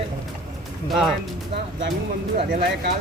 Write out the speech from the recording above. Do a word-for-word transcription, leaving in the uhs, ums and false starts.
यांना जामीन मंजूर झालेला आहे काल.